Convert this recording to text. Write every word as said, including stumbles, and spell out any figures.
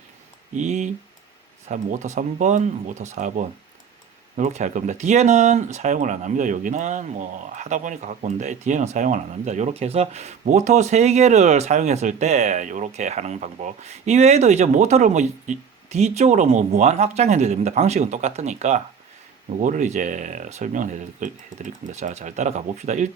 이, 삼, 모터 삼 번, 모터 사 번 이렇게 할 겁니다. 뒤에는 사용을 안 합니다. 여기는 뭐 하다 보니까 갖고 온데 뒤에는 사용을 안 합니다. 이렇게 해서 모터 세 개를 사용했을 때 이렇게 하는 방법. 이외에도 이제 모터를 뭐 이- 뒤쪽으로 뭐 무한 확장해도 됩니다. 방식은 똑같으니까 요거를 이제 설명을 해드릴, 해드릴 겁니다. 자, 잘 따라가 봅시다.